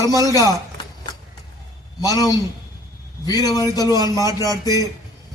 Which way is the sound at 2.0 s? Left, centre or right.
Centre.